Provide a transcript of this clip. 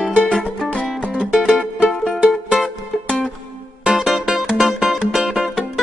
(no speech)